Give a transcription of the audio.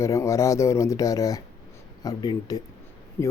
வராதவர் வந்துட்டாரே அப்படின்ட்டு.